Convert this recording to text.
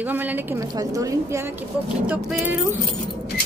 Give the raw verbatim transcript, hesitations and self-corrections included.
Digo a Melanie que me faltó limpiar aquí poquito, pero